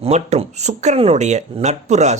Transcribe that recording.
மற்றும் சுக்கிரனுடைய நட்பு ராசி.